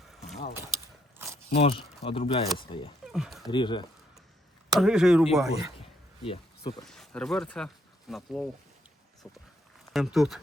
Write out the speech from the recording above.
Нож одрубляє своє. Ріже. Ріже і рубає. Є, супер. Реберця на плов. Супер. Тут.